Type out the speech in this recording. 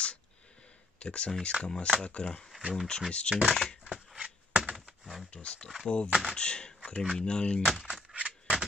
Teksańska masakra łącznie z czymś. Autostopowicz, kryminalni.